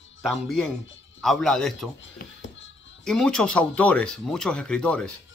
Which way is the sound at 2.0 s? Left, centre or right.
Left.